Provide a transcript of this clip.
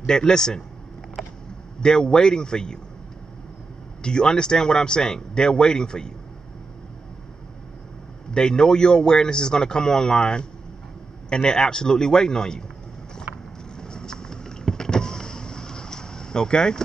That, listen, they're waiting for you. Do you understand what I'm saying? They're waiting for you. They know your awareness is going to come online, and they're absolutely waiting on you. Okay?